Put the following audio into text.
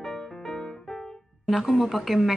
Dan aku mau pakai MAC.